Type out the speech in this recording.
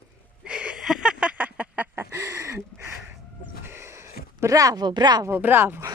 Bravo, bravo, bravo!